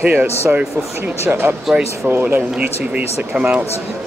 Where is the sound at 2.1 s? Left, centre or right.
Right.